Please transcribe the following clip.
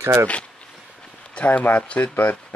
Kind of time-lapse it, but